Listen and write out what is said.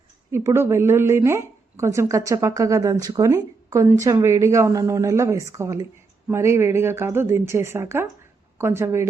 ఇప్పుడు వెల్లుల్లినే కొంచెం కచ్చపక్కగా దంచుకొని కొంచెం వేడిగా ఉన్న నూనెలో వేసుకోవాలి. మరీ వేడిగా కాదు, దించేసాక కొంచెం వేడి.